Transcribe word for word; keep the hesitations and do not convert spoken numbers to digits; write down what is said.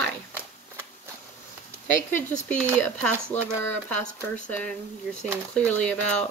Okay, it could just be a past lover, a past person you're seeing clearly about.